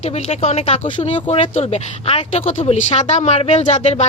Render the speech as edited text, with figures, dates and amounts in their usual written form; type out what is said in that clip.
টেবিলটাকে অনেক আকর্ষণীয় করে তুলবে। আর একটা কথা বলি, সাদা মার্বেল যাদের।